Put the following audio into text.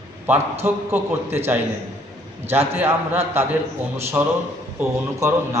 পার্থক্য করতে চাইলেন, যাতে আমরা তাদের অনুসরণ ও অনুকরণ না।